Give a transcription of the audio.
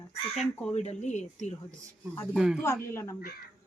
Second ಕೋವಿಡಲ್ಲಿ ತೀರ್ ಹೋದ್ರು. ಅದು ಗೊತ್ತೂ ಆಗಲಿಲ್ಲ ನಮಗೆ.